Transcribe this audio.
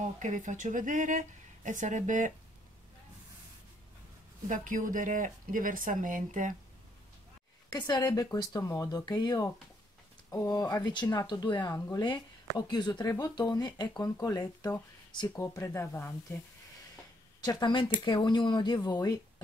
Che vi faccio vedere e sarebbe da chiudere diversamente, che sarebbe questo modo, che io ho avvicinato due angoli, ho chiuso tre bottoni e con colletto si copre davanti. Certamente che ognuno di voi